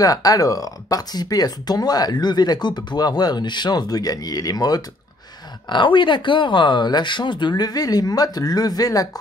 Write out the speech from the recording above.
Alors, participer à ce tournoi, lever la coupe pour avoir une chance de gagner les mottes. Ah oui, d'accord, la chance de lever les mottes, lever la coupe.